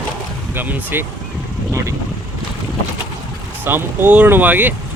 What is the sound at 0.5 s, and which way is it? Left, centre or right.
Speech, right.